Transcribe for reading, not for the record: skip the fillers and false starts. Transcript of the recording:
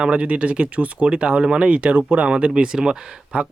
আমরা যদি এটাকে চুজ করি তাহলে মানে এটার উপর আমাদের বেশিরভাগ।